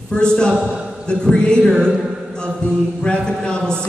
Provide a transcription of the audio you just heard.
First up, the creator of the graphic novel